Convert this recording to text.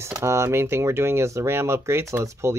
Main thing we're doing is the RAM upgrade, so let's pull